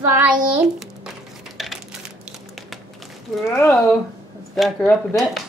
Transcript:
Flying. Whoa. Let's back her up a bit.